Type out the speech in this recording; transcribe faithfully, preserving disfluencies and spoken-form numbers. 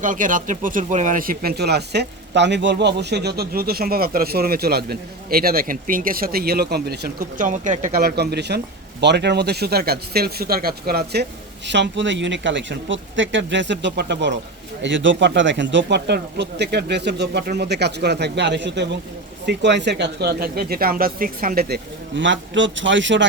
কালকে রাত্রে প্রচুর পরিমাণে শিপমেন্ট চলে আসছে। তো আমি বলবো অবশ্যই যত দ্রুত সম্ভব আপনারা শোরুমে চলে আসবেন। এটা দেখেন, পিঙ্কের সাথে ইয়েলো কম্বিনেশন, খুব চমৎকার একটা কালার কম্বিনেশন। বডিটার মধ্যে সুতার কাজ, সেলফ সুতার কাজ করা আছে, সম্পূর্ণ ইউনিক কালেকশন। প্রত্যেকটা ড্রেসের দোপাট্টা বড়। এই যে দোপাট্টা দেখেন, দোপাট্টার প্রত্যেকটা ড্রেসের দোপাট্টার মধ্যে কাজ করা থাকবে, আড়াই সুতো এবং সিকোয়েন্সের কাজ করা থাকবে, যেটা আমরা সিক্স হান্ড্রেডে মাত্র ছয়শো টাকা।